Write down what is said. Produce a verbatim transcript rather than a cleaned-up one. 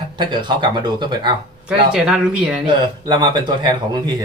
ถ้าเกิดเขากลับมาดูก็เป็นอ้าว ก็จะเจอหน้ารุ่นพี่นะนี่ เออเรามาเป็นตัวแทนของรุ่นพี่